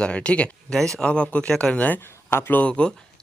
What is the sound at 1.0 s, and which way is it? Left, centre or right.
Speech, centre.